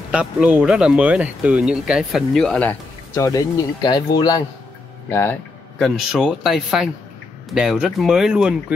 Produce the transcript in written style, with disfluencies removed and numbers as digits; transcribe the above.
Táp lô rất là mới này, từ những cái phần nhựa này cho đến những cái vô lăng. Đấy, cần số, tay phanh đều rất mới luôn quý.